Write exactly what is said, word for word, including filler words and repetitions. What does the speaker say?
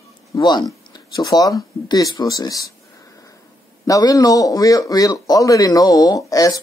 one. So for this process. Now we'll know, we will already know S.